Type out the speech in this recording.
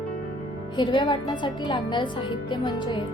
हिरव्या वाटणासाठी लागणारे साहित्य म्हणजे.